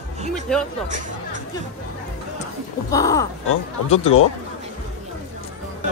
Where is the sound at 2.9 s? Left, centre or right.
Centre.